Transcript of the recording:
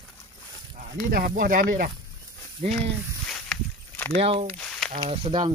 Ni dah buah dah ambil dah. Ni beliau sedang.